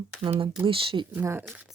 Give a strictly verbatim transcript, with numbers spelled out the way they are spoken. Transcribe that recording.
На найближчий на.